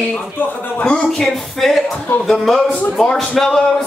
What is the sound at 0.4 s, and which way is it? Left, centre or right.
Speech, left.